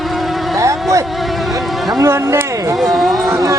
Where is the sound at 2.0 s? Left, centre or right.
Right.